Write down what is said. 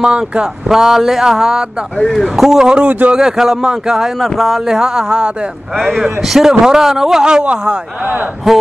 Maanka raalli ahaadha, kuwii horuu joogee kalamaanka ahayna raalli ha ahaadeen. Shirib horaana wuxuu ahaay.